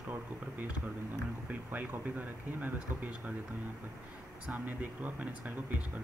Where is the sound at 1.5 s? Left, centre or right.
Right.